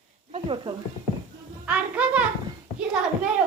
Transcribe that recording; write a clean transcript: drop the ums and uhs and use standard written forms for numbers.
Hadi bakalım. Arkadaşlar merhaba.